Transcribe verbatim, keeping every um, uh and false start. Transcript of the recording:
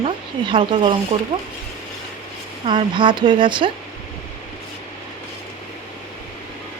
না, এই হালকা গরম করব। আর ভাত হয়ে গেছে।